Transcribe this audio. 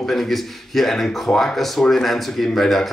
Notwendig ist, hier einen Kork als Sohle hineinzugeben, weil der